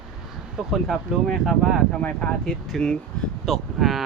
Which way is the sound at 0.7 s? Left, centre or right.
Centre.